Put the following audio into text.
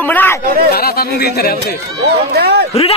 Mwnai. Rida.